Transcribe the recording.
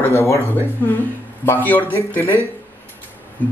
ব্যবহার হবে। বাকি অর্ধেক তেলে।